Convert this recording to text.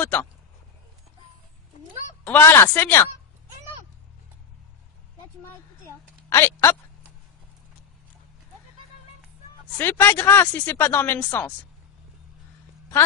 Autant. Non. Voilà, c'est bien. Et non. Là, tu m'as écouté, hein. Allez, hop. C'est pas grave si c'est pas dans le même sens.